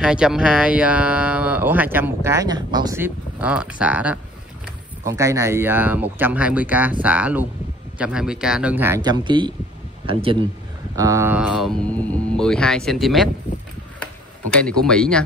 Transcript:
220 ủa 200 một cái nha, bao ship. Đó, xả đó. Còn cây này 120k xả luôn. 120k nâng hạ 100 kg. Hành trình 12 cm. Còn cây này của Mỹ nha.